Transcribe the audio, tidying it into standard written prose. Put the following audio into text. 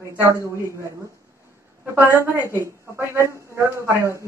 അവിടെ ജോലി ചെയ്യുമായിരുന്നു. ഒരു 11:30 ആയി. അപ്പൊ ഇവൻ എന്നോട് പറയുക.